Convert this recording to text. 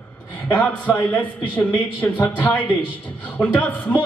Er hat zwei lesbische Mädchen verteidigt. Und das muss